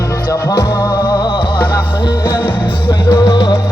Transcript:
เจ้าพ่อหลักเมืองช่วยลูก